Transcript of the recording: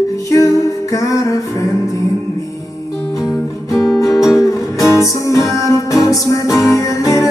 You've got a friend in me. Some other folks might be a little.